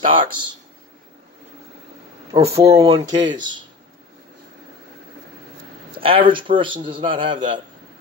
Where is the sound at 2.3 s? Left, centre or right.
Centre.